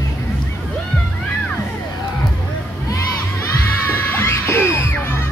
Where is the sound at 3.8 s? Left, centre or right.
Left.